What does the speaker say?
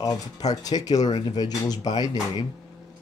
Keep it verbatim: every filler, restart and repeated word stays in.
of particular individuals by name.